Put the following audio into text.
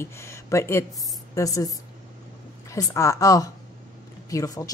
But this is his, oh, beautiful.